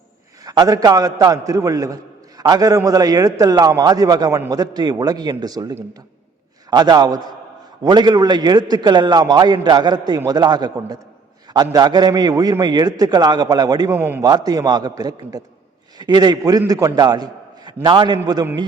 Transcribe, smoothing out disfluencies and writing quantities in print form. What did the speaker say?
அதற்காகத்தான் திருவள்ளுவர் அகர முதல எழுத்தெல்லாம் ஆதிபகவன் முதற்றே உலகு என்று சொல்லுகின்றார். அதாவது உலகில் உள்ள எழுத்துக்கள் எல்லாம் ஆ என்ற அகரத்தை முதலாக கொண்டது. அந்த அகரமே உயிர்மை எழுத்துக்களாக பல வடிவமும் வார்த்தையுமாக பிறக்கின்றது. இதை புரிந்து கொண்டாலே நான் என்பதும் நீ